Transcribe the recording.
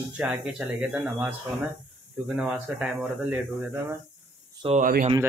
नीचे आके चले गया था नमाज़ पढ़ने, क्योंकि नमाज़ का टाइम हो रहा था, लेट हो गया था मैं। सो अभी हमजा।